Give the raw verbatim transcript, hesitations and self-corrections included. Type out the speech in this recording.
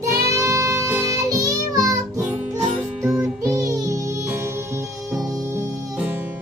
Daily walking close to thee.